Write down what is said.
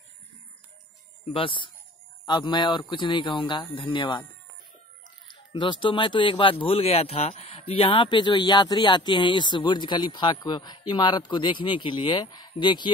बस अब मैं और कुछ नहीं कहूँगा, धन्यवाद। दोस्तों मैं तो एक बात भूल गया था, यहाँ पे जो यात्री आते हैं इस बुर्ज खलीफा को इमारत को देखने के लिए, देखिए।